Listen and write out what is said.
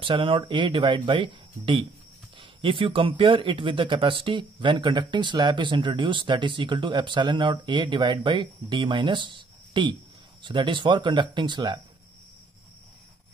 Epsilon naught A divided by D. If you compare it with the capacity when conducting slab is introduced, that is equal to epsilon naught A divided by D minus T. So that is for conducting slab.